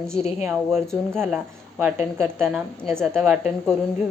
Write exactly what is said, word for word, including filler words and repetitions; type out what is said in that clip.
जिरे हे आवर्जून घाला वाटण करताना. याचं आता वाटण करून घेऊ.